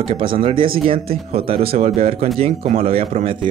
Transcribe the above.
Lo que pasando el día siguiente, Hotaru se volvió a ver con Jin como lo había prometido.